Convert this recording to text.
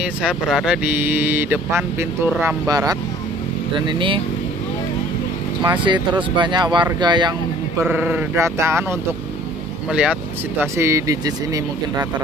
Saya berada di depan pintu Ram Barat dan ini masih terus banyak warga yang berdatangan untuk melihat situasi di JIS ini. Mungkin rata-rata.